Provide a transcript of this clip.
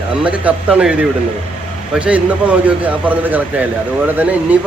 അന്നൊക്കെ കത്താണ് എഴുതി വിടുന്നത്. പക്ഷേ ഇന്നിപ്പോൾ നോക്കി നോക്കി ആ പറഞ്ഞത് കറക്റ്റ് ആയില്ലേ? അതുപോലെ തന്നെ ഇനിയിപ്പോൾ.